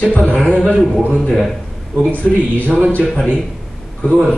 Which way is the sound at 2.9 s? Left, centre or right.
Left.